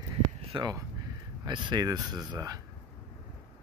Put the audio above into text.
So I say this is a